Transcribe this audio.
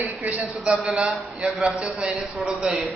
Equation सुद्धा आपल्याला या ग्राफच्या सहाय्याने सोडवता येईल.